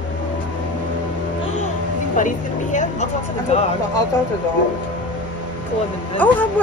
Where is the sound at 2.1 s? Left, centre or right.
Left.